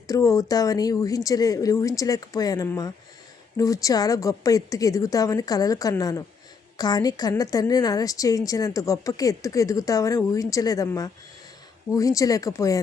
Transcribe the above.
శత్రువు అవుతావని ఊహించలేకపోయానమ్మా. నువ్వు చాలా గొప్ప ఎత్తుకు ఎదుగుతావని కలలు కన్నాను. కానీ కన్న తండ్రిని అరెస్ట్ చేయించినంత గొప్పకి ఎత్తుకు ఎదుగుతావని ఊహించలేదమ్మా, ఊహించలేకపోయాను.